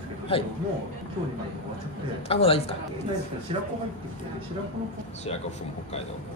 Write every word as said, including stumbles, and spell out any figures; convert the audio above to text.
はい。もう今日にまで終わっちゃって。あ、もうないですか。ないですけど、白子入ってきて、白子の白子 from 北海道。